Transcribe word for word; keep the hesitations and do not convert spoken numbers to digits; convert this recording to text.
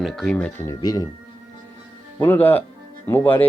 Kıymetini bilin. Bunu da mübarek.